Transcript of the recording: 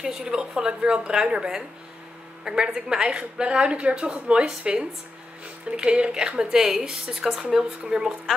Misschien is jullie wel opgevallen dat ik weer wat bruiner ben. Maar ik merk dat ik mijn eigen bruine kleur toch het mooist vind. En die creëer ik echt met deze. Dus ik had gemaild of ik hem weer mocht